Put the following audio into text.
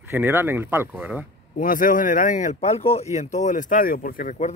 General en el palco, ¿verdad? Un aseo general en el palco y en todo el estadio, porque recuerda.